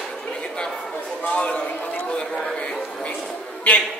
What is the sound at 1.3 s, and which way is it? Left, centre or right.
Speech, left.